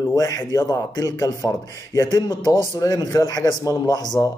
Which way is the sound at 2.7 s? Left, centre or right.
Left.